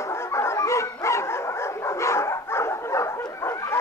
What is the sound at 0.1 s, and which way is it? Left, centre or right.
Dog, left.